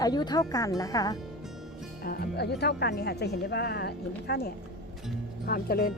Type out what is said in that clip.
อายุเท่ากันนะคะ อายุเท่ากันเนี่ยค่ะจะเห็นได้ว่าเห็นไหมคะเนี่ย ความเจริญ